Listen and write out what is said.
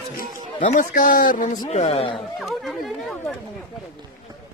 नमस्कार, नमस्कार।